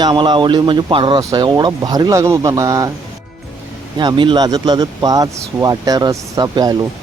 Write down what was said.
आम्हाला आवडली म्हणजे पांढरा रस्सा एवढा भारी लागत होता ना, हे आम्ही लाजत लाजत 5 वाट्या रस्सा प्यायलो.